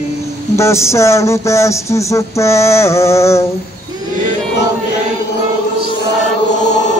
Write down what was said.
Do céu lhe destes o pão. E com quem todo sabor.